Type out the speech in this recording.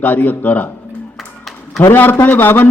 कार्य करा. खऱ्या अर्थाने बाबांनी.